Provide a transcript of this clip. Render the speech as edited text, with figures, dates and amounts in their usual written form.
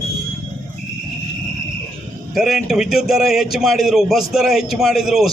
Current ವಿದ್ಯುತ್ ದರ ಹೆಚ್ಚು ಮಾಡಿದರು, ಬಸ್ ದರ ಹೆಚ್ಚು ಮಾಡಿದರು.